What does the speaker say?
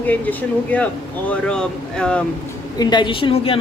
गया, इंजेशन हो गया और इंडाइजेशन हो गया।